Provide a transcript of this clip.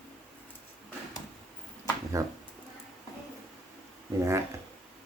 นะครับ นี่นะฮะ